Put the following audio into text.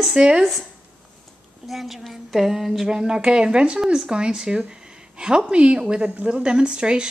This is Benjamin. Benjamin. Okay, and Benjamin is going to help me with a little demonstration.